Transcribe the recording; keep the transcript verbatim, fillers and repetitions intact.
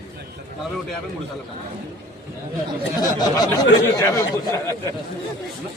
నలభై ఒకటి యాభై మూడు సార్లు.